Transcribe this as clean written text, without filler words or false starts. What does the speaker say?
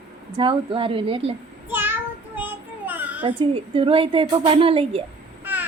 જાવું તું આરવીને એટલે. પછી તું રોય તો પપ્પા ન લઈ ગયા.